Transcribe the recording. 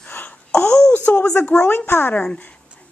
Oh, so it was a growing pattern.